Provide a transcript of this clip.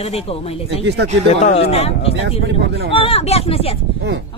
दिएको हो मैले चाहिँ। किस्ता तिर्नु ब्याज न स्याज।